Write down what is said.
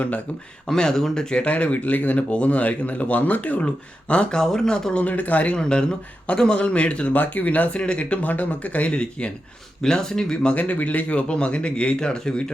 ഉണ്ടാക്കും അമ്മ, അതുകൊണ്ട് ചേട്ടായിയുടെ വീട്ടിലേക്ക് തന്നെ പോകുന്നതായിരിക്കും നല്ല. വന്നിട്ടേ ഉള്ളൂ. ആ കവറിനകത്തുള്ള ഒന്ന് രണ്ട് കാര്യങ്ങളുണ്ടായിരുന്നു, അത് മകൾ മേടിച്ചത്. ബാക്കി വിലാസിനിയുടെ കെട്ടും ഭാണ്ഡമൊക്കെ കയ്യിലിരിക്കുകയാണ്. വിലാസിനി മകന്റെ വീട്ടിലേക്ക് പോയപ്പോൾ മകന്റെ ഗേറ്റ് അടച്ച് വീട്ടിൽ.